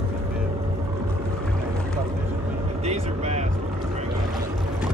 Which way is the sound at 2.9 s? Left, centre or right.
Right.